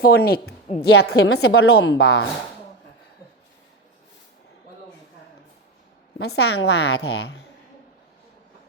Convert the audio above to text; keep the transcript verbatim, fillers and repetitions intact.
โฟนิกเหยียกขึ้นมันสิบ่ล่มบ่ บ่ค่ะ ว่าลงค่ะ มันสร้างว่าแท้